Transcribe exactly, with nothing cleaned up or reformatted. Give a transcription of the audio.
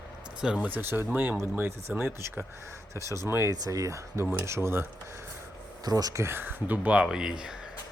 Зараз ми це все відмиємо, відмиється ця ниточка, це все змиється, і думаю, що вона трошки добавить їй.